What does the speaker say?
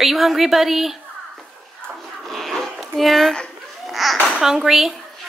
Are you hungry, buddy? Yeah. Hungry?